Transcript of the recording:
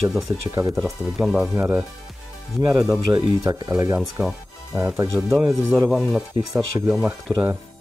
Dosyć ciekawie teraz to wygląda, w miarę dobrze i tak elegancko. Także dom jest wzorowany na takich starszych domach, które